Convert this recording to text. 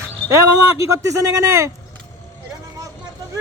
এ মামা, কি করতেছেন এখানে?